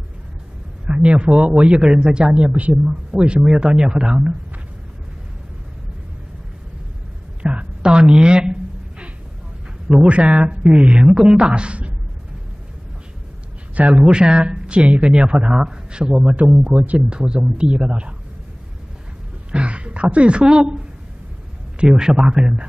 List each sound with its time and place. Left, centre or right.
0.8 s speech: centre
7.4 s a sound: centre
9.8 s speech: centre
13.7 s speech: right
16.3 s speech: right
19.5 s speech: centre
21.9 s speech: centre